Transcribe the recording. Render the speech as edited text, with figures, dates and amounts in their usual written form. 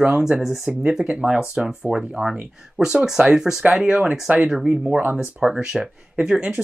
Drones and is a significant milestone for the Army. We're so excited for Skydio and excited to read more on this partnership. If you're interested